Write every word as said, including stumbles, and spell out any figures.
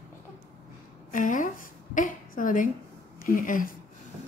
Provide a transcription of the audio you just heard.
F, eh salah deng, ini F.